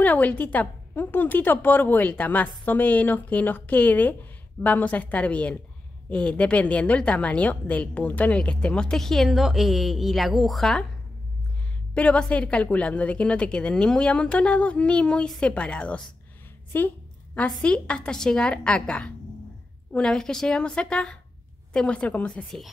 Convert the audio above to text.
Una vueltita, un puntito por vuelta más o menos que nos quede, vamos a estar bien. Dependiendo el tamaño del punto en el que estemos tejiendo y la aguja, pero vas a ir calculando de que no te queden ni muy amontonados ni muy separados, ¿sí? Así hasta llegar acá. Una vez que llegamos acá, te muestro cómo se sigue.